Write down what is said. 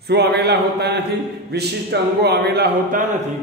શું આવેલા હોતા નથી? વિશિષ્ટ અંગો આવેલા હોતા નથી.